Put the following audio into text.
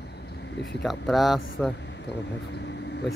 E fica a praça. Então, vai.